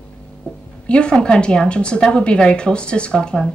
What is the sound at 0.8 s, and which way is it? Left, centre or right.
A woman's voice, left.